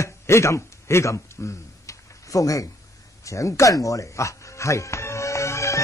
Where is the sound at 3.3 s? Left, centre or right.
Left.